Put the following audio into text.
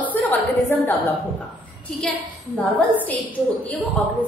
फिर organism develop होगा, ठीक है। लार्वल स्टेज जो होती है वो ऑर्गेनिज्म।